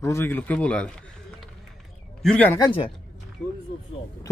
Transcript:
Rul регулировка bo'ladi. Yurgani qancha? 436.